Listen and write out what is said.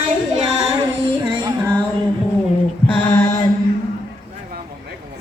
อย่าให้เฮาผูกพัน